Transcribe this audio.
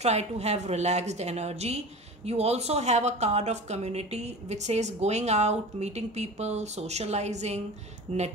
Try to have relaxed energy. You also have a card of community which says going out, meeting people, socializing,